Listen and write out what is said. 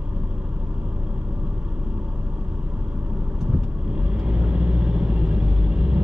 (no speech)